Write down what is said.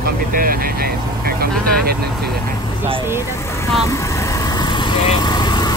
ຄອມພິວເຕີ ໃຫ້ຄອມພິວເຕີເຮັດໜັງສືໃຫ້. ຫອມ.